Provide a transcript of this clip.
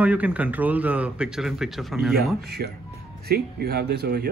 You can control the picture-in-picture from your remote? Sure. See, you have this over here.